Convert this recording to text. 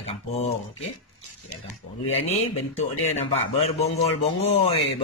Kampung, okey. Durian kampung. Durian ni bentuk dia nampak berbonggol-bonggol.